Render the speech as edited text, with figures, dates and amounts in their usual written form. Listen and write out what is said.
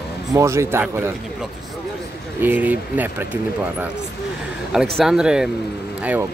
Može i tako da. Neprekidni protest. Ili neprekidni protest. Aleksandre, evo,